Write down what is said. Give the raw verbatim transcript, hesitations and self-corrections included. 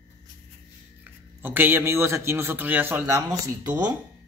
Ok, amigos, aquí nosotros ya soldamos el tubo.